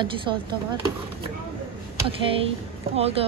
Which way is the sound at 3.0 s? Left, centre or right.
Centre.